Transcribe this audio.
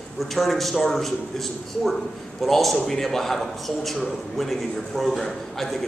Returning starters is important, but also being able to have a culture of winning in your program, I think,